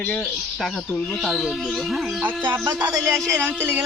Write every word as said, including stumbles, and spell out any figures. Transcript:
থেকে টাকা তুলবো, তারপর দেবো। হ্যাঁ। আচ্ছা আব্বা, তাড়াতাড়ি আসেন, আমি চলে গেলাম।